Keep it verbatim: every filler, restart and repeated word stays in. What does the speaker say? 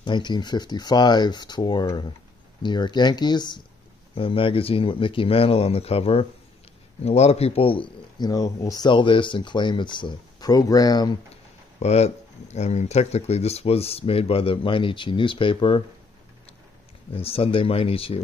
nineteen fifty-five tour, New York Yankees, a magazine with Mickey Mantle on the cover. And a lot of people, you know, will sell this and claim it's a program, but I mean, technically this was made by the Mainichi newspaper, and Sunday Mainichi.